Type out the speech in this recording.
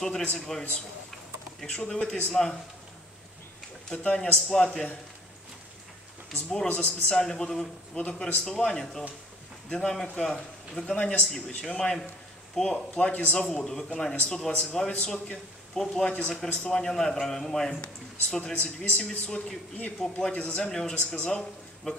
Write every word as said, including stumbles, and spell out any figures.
сто тридцять два відсотки. Якщо дивитись на питання сплати збору за спеціальне водокористування, то динаміка виконання слідуюча. Ми маємо по платі за воду виконання сто двадцять два відсотки, по платі за користування надрами ми маємо сто тридцять вісім відсотків і по платі за землю, я вже сказав,